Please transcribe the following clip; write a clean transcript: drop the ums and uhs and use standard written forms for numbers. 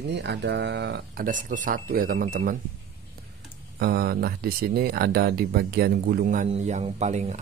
Ini ada satu-satu ya teman-teman. Nah, di sini ada di bagian gulungan yang paling